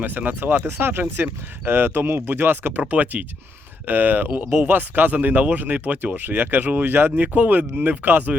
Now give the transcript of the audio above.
Надсилати саджанці, тому, будь ласка, проплатіть. Бо у вас вказаний наложений платеж. Я кажу, я ніколи не вказую.